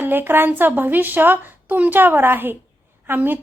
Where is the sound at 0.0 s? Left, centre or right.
Right.